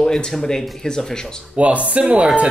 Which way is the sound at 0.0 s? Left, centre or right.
Centre.